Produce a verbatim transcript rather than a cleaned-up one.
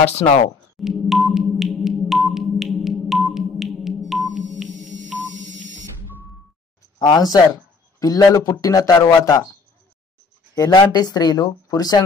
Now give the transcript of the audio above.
Now. Answer పిల్లలు పుట్టిన తరువాత. ఎలాంటి స్త్రీలు పురుష?